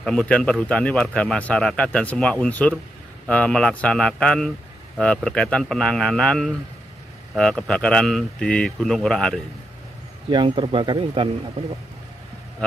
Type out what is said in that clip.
Kemudian perhutani, warga masyarakat, dan semua unsur melaksanakan berkaitan penanganan kebakaran di Gunung Urak-Arik. Yang terbakar ini hutan apa nih, Pak?